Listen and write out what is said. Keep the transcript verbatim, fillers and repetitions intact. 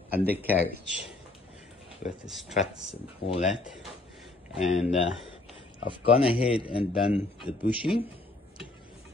Undercarriage with the struts and all that. And uh, I've gone ahead and done the bushing.